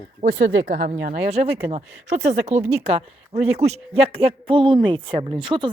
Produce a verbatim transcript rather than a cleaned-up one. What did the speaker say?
Ось сюди гавняна, я вже викинула. Що це за клубника? Вроде якусь, як, як полуниця, блін. Що то?